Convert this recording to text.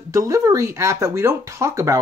Delivery app that we don't talk about.